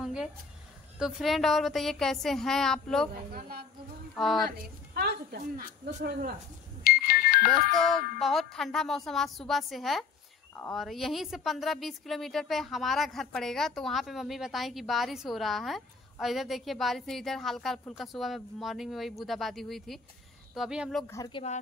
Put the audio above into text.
होंगे। तो फ्रेंड और बताइए कैसे हैं आप लोग। और दोस्तों बहुत ठंडा मौसम आज सुबह से है और यहीं से 15-20 किलोमीटर पे हमारा घर पड़ेगा। तो वहाँ पे मम्मी बताएं कि बारिश हो रहा है और इधर देखिए बारिश नहीं, इधर हल्का फुल्का सुबह में मॉर्निंग में वही बूंदाबांदी हुई थी। तो अभी हम लोग घर के बाहर।